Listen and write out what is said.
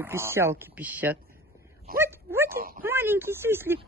Пищалки пищат. Вот, вот маленький суслик.